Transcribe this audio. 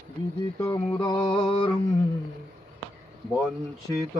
বিদিতমুদারম বঞ্চিত।